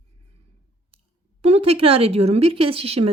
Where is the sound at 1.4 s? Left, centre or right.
Right.